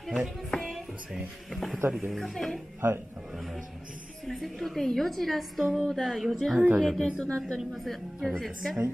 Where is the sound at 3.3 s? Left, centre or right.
Centre.